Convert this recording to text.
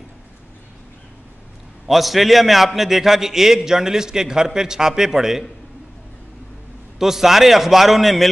Australia में आपने देखा कि एक जर्नलिस्ट के घर पर छापे पड़े तो सारे अखबारों ने मिल।